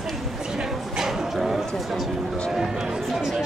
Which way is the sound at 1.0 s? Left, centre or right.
Centre.